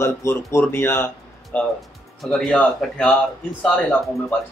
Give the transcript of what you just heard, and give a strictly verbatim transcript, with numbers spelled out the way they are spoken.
भागलपुर, पूर्णिया, खगड़िया, कटिहार, इन सारे इलाकों में बारिश।